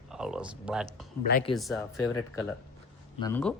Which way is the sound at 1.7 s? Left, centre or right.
Centre.